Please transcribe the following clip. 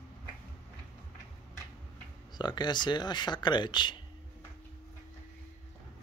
Só quer ser a chacrete.